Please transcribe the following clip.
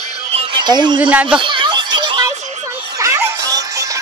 Da hinten sind einfach.